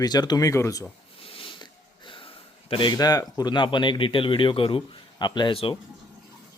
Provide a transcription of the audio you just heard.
विचार तुम्ही करूचो. तर एकदा पूर्ण आपण एक डिटेल व्हिडिओ करू आपल्या ह्याचो.